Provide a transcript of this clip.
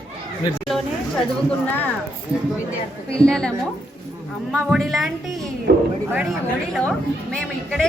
లోనే చదువుకున్న పిల్లలము. అమ్మ ఒడి లాంటి బడి ఒడిలో మేము ఇక్కడే.